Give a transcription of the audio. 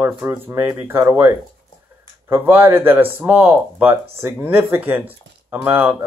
Fruits may be cut away, provided that a small but significant amount